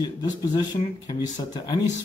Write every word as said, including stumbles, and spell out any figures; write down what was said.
This position can be set to any